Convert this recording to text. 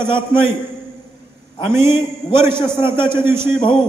जात नाही. आम्ही वर्ष श्राद्धाच्या दिवशी भाऊ.